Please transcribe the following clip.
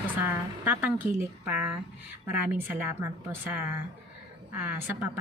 Sa tatangkilik pa. Maraming salamat po sa.